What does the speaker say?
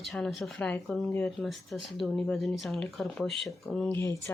छान असं फ्राय करून घेऊयात. मस्त असं दोन्ही बाजूनी चांगले खरपूस करून घ्यायचं.